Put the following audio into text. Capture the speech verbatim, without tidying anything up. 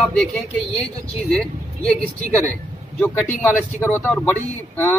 आप देखें कि ये जो चीज़ है ये एक स्टिकर है जो कटिंग वाला स्टिकर होता है और बड़ी।